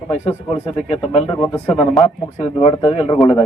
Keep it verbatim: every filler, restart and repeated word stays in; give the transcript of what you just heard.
ಯಶಸ್ಸುಗೊಳಿಸೋದಕ್ಕೆ ತಮ್ಮೆಲ್ಲರಿಗೂ ಒಂದು ನನ್ನ ಮಾತು ಮುಗಿಸಿ ಮಾಡ್ತಾ ಇದ್ವಿ. ಎಲ್ರಿಗೂ ಒಳ್ಳೇದಾಗಲಿ.